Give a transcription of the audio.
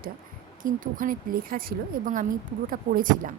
কিন্তু ওখানে লেখা ছিল এবং আমি পুরোটা পড়েছিলাম।